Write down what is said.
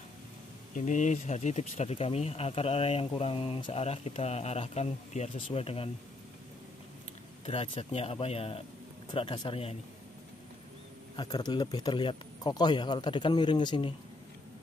Ini jadi tips dari kami, akar area yang kurang searah kita arahkan biar sesuai dengan derajatnya, apa ya, gerak dasarnya ini, agar lebih terlihat kokoh ya. Kalau tadi kan miring ke sini.